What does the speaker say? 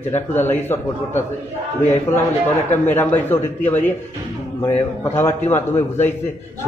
যেটা ক্ষুধার লাগি ছটফট করতেছে, লইয়াই ফেললাম। তখন একটা ম্যাডাম বাইরে ওটির থেকে বাইরে মানে কথাবার্তার মাধ্যমে বুঝাইছে।